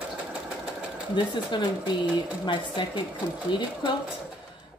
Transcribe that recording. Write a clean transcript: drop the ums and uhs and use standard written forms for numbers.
This is going to be my second completed quilt.